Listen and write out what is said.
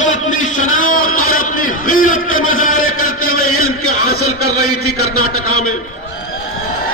अपनी शनाख्त और अपनी गैरत के मुजाहरे करते हुए इल्म के हासिल कर रही थी कर्नाटका में।